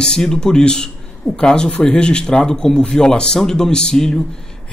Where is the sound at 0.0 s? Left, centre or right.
Centre.